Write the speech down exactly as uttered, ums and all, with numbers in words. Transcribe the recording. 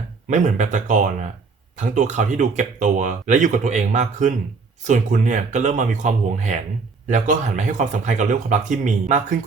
ไม่เหมือนแบบแต่ก่อนนะทั้งตัวเขาที่ดูเก็บตัวและอยู่กับตัวเองมากขึ้น ส่วนคุณเนี่ยก็เริ่มมามีความหวงแหน แล้วก็หันมาให้ความสำคัญกับเรื่องความรักที่มีมากขึ้น